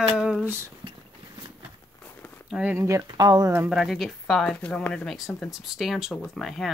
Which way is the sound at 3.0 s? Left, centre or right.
Right.